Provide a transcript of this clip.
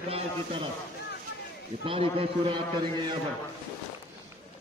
की तरफ ये पारी को शुरुआत करेंगे यहाँ पर।